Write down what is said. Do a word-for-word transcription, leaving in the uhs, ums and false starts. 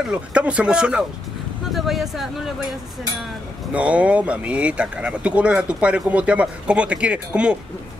Estamos emocionados. No te vayas a, no le vayas a hacer algo. No, mamita, caramba. Tú conoces a tu padre, cómo te ama, cómo te quiere, cómo...